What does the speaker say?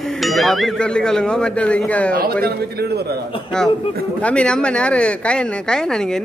அப்படி சொல்லிக்கொள்ளுங்க. மற்றது இங்க தம்பி நம்ம நேரு கயனா நீங்க.